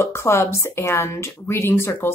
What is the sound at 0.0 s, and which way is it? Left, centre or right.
Speech, left.